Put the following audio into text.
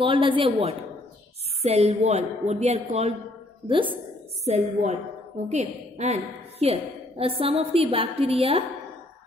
Called as a what? Cell wall. What we are called this cell wall. Okay, and here some of the bacteria.